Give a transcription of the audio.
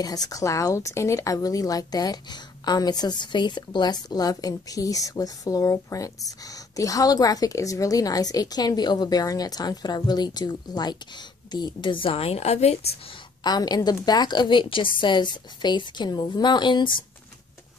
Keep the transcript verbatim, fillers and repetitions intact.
It has clouds in it. I really like that. Um, it says faith, blessed, love, and peace with floral prints. The holographic is really nice. It can be overbearing at times, but I really do like the design of it. Um, and the back of it just says faith can move mountains.